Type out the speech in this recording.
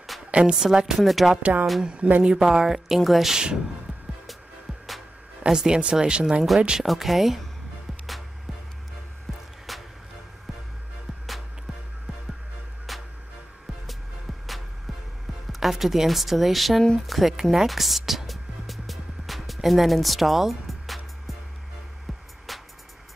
And select from the drop-down menu bar English as the installation language. OK. After the installation, click Next and then Install.